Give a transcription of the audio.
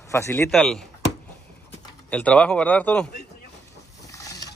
Facilita el trabajo, ¿verdad, Arturo?